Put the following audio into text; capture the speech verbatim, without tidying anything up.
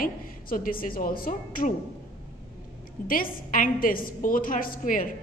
So this is also true. This and this both are square.